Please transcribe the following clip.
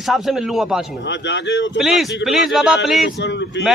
साहब से मिल लूंगा 5 minute. Please please Baba please.